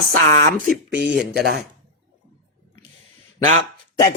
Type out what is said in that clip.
30 ปีเห็นจะได้ นะครับแต่